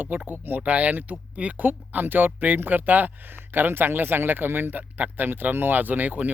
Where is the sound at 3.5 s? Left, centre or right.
Right.